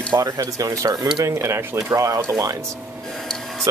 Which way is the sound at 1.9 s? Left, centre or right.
Right.